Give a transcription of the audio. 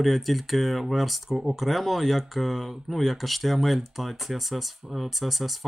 Тільки верстку окремо, ну, як HTML та CSS.